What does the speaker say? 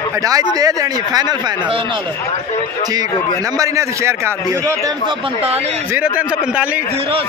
2.5 दी दे देनी, final final. ठीक हो गया। नंबर इन्हें शेयर कर दियो। 0345। 0345। 0।